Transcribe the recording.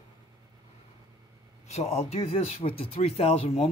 So I'll do this with the 3000 one.